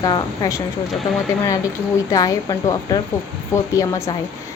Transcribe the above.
का फॅशन शोचा? तर मग ते म्हणाले की हो, इथं आहे, पण तो आफ्टर 4 PMच आहे.